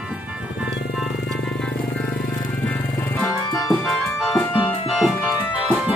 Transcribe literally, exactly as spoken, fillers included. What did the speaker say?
(no speech)